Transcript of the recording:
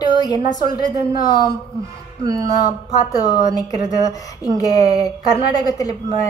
என்ன சொல்கிறதுன்னு பார்த்து நிற்கிறது. இங்கே கர்நாடகத்தில்.